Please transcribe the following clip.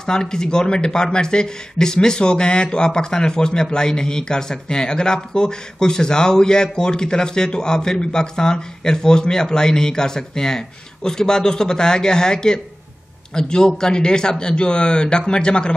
पाकिस्तान किसी government department से dismiss हो गए हैं तो आप पाकिस्तान एयरफोर्स में अप्लाई नहीं कर सकते हैं। अगर आपको कोई सज़ा हुई है कोर्ट की तरफ से तो आप फिर भी पाकिस्तान एयरफोर्स में अप्लाई नहीं कर सकते हैं। उसके बाद दोस्तों बताया गया है कि जो कैंडिडेट्स आप जो डॉक्यूमेंट जमा करवा।